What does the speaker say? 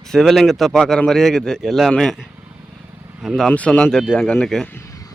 சிவலிங்கத்தை பார்க்குற மாதிரியே இருக்குது எல்லாமே. அந்த அம்சம் தான் தெரியுது என் கண்ணுக்கு.